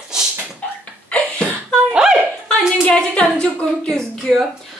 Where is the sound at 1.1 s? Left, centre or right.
Left.